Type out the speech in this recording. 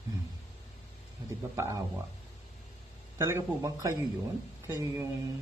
O, di ba paawa? Talaga po bang kayo yun? Kayo yung